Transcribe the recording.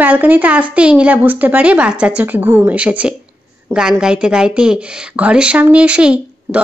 ব্যালকনিতে আসতেই নীলা বুঝতে পারে বাচ্চার চোখে ঘুম এসেছে। গান গাইতে গাইতে ঘরের সামনে এসেই।